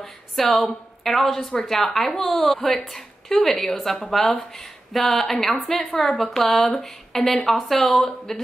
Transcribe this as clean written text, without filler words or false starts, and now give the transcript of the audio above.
So it all just worked out. I will put two videos up above, the announcement for our book club, and then also the